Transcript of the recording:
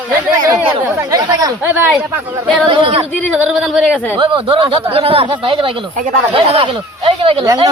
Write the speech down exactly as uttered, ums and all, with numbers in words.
এই ভাই, তেরো লোক কিন্তু তিরিশ হাজার রুপিয়া দান পড়ে গেছে। ধরুন যত এই যে ভাই গেল, এই যে ভাই গেল, এই যে ভাই গেল।